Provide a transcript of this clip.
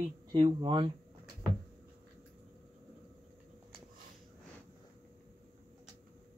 3, 2, 1.